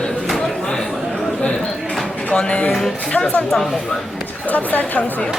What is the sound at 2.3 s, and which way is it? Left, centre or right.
Speech, left.